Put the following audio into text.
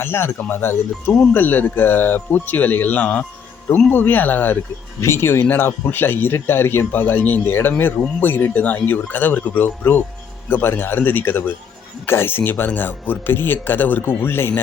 நல்லா இருக்க மாதிரி தான் இருக்குது. இந்த தூண்களில் இருக்க பூச்சி வேலைகள்லாம் ரொம்பவே அழகாக இருக்குது. வீடியோ என்னடா ஃபுல்லாக இருட்டாக இருக்கேன்னு பார்க்காதீங்க. இந்த இடமே ரொம்ப இருட்டு தான். இங்கே ஒரு கதவு இருக்குது ப்ரோ. ப்ரோ இங்கே பாருங்கள், அருந்ததி கதவு. கைஸ் இங்கே பாருங்கள், ஒரு பெரிய கதவு இருக்குது. உள்ளே என்ன